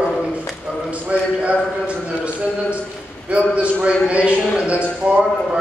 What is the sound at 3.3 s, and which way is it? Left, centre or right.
A man's voice, right.